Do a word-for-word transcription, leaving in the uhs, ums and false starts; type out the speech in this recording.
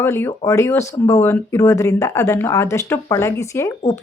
ಕಾವಲಿಯು ಒಡೆಯುವ ಸಂಭವ ಇರುವುದರಿಂದ ಅದನ್ನು ಆದಷ್ಟು ಪಳಗಿಸಿಯೇ ಉಪಯೋಗ.